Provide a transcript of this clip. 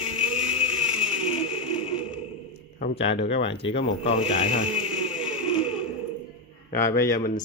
Không chạy được các bạn, chỉ có một con chạy thôi. Rồi bây giờ mình.